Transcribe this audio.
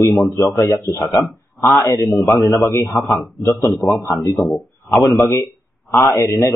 Montri okra yakchu saka a erimung bangrina bagui haphang jottoni kwbang phan rwi tongo. Aboni bagui a erinai.